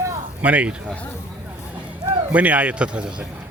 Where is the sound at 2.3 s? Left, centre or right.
Right.